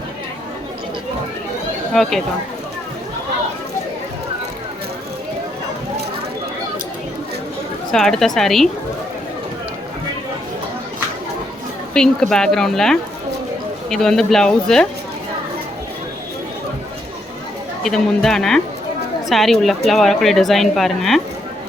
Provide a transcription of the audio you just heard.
ஓகேக்கா. ஸோ அடுத்த சாரீ பிங்க் பேக்ரவுண்டில். இது வந்து ப்ளவுஸு, இது முந்தான. சாரீ உள்ள ஃபுல்லாக வரக்கூடிய டிசைன் பாருங்கள்.